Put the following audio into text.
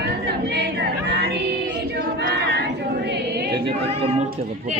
त्याच्यात तर मूर्त्याचा फोटो.